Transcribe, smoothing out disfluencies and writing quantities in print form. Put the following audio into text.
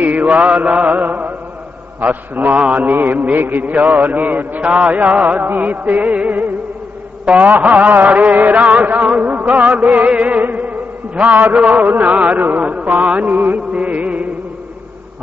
ওয়ালা। আসমানে মেঘ চলে ছায়া দিতে, পাহাড়ের আঁসু গলে ঝরনার পানিতে।